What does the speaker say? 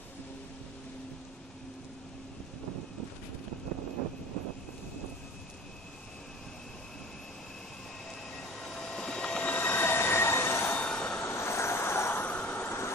(no speech)